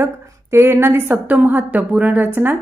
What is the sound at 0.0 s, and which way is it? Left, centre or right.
A woman's voice, right.